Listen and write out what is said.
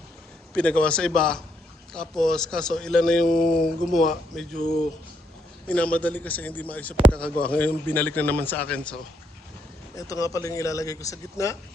Pinagawa sa iba. Tapos kaso ilan na yung gumawa, medyo minamadali kasi hindi maayos yung pagkakagawa. Ngayon binalik na naman sa akin. So ito nga pala yung ilalagay ko sa gitna.